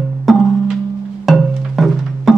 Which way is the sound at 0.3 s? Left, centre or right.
Centre.